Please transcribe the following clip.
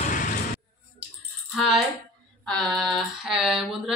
High বন্ধুরা।